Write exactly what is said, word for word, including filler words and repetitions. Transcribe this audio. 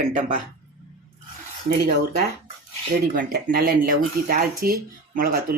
பண்ணிட்டேன்ப்பா. நெல்லிக்காய் ஊறுகாய் ரெடி பண்ணிட்டேன். நல்லெண்ணெயில் ஊற்றி தாளித்து மிளகாத்தூள்.